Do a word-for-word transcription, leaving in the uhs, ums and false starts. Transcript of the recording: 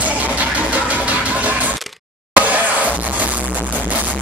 (no speech)